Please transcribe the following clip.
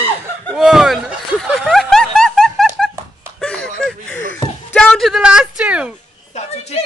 1. Down to the last two. That's what you